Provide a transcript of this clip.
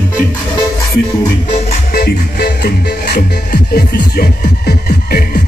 Featuring Tim Kenceng Official.